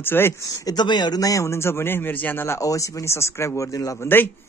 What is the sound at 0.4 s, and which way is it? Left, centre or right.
A man's voice, left.